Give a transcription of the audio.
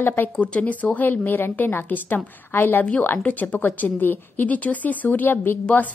పై కూర్చొని సోహెల్ మీరంటే నాకిష్టం, I love you అంటూ చెప్పుకొచ్చింది. ఇది చూసి సూర్య బిగ్ బాస్.